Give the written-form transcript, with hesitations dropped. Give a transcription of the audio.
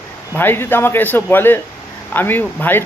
ভাই যদি আমাকে এসে বলে, আমি ভাইয়ের।